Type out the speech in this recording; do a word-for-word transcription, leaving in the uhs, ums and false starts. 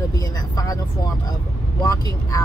To be in that final form of walking out.